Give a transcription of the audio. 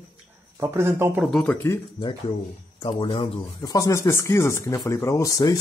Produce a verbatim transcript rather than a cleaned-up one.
Para apresentar um produto aqui, né, que eu estava olhando. Eu faço minhas pesquisas, que nem eu falei para vocês.